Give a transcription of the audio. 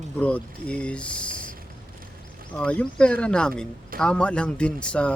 Abroad is yung pera namin, tama lang din sa